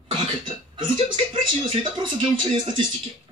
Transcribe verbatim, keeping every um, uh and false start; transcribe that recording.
Как это? Зачем искать причину, если это просто для улучшения статистики?